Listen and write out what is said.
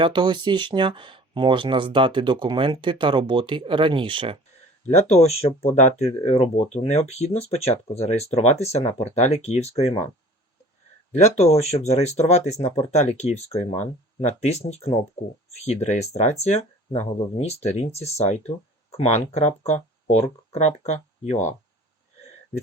5 січня можна здати документи та роботи раніше. Для того, щоб подати роботу, необхідно спочатку зареєструватися на порталі Київської МАН. Для того, щоб зареєструватись на порталі Київської МАН, натисніть кнопку «Вхід реєстрація» на головній сторінці сайту kman.org.ua.